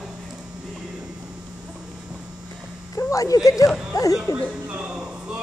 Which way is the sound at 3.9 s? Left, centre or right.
Left.